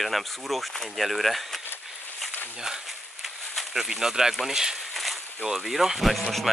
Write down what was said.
Nem szúrós, egyelőre így a rövid nadrágban is jól bírom. Na és most már.